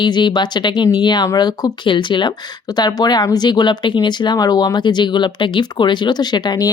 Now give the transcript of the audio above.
এই যে এই বাচ্চাটাকে নিয়ে আমরা খুব খেলছিলাম। তো তারপরে আমি যে গোলাপটা কিনেছিলাম আর ও আমাকে যে গোলাপটা গিফট করেছিল, তো সেটা নিয়ে।